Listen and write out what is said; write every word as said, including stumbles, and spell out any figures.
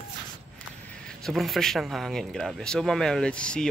Sobrang fresh ng hangin, grabe. So mamaya, let's see.